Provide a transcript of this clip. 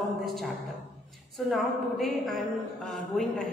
This chapter. So now today I am going ahead.